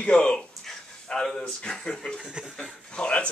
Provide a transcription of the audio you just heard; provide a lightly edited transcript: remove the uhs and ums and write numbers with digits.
Ego out of this group. Oh, that's